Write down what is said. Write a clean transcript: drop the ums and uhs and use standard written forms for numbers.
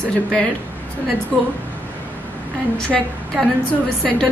Repaired. So let's go and check Canon Service Center.